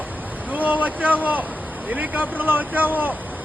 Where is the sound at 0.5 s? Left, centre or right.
Right.